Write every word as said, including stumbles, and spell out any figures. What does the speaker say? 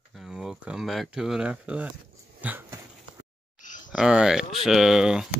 And we'll come back to it after that. Alright, so.